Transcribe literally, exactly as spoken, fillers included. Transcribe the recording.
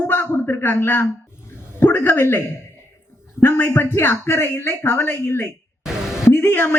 ரூபா கொடுத்திருக்காங்களா? கொடுக்கவில்லை. நம்மை பற்றி அக்கறை இல்லை, கவலை இல்லை. நிதி அமை.